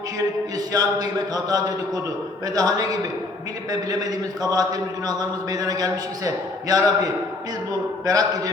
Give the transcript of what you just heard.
Şirk, isyan, gıybet, hata, dedikodu ve daha ne gibi bilip ve bilemediğimiz kabahatlerimiz, günahlarımız meydana gelmiş ise Ya Rabbi biz bu Berat gecesi